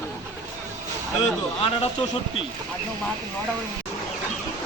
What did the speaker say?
এই তো 8 8 64।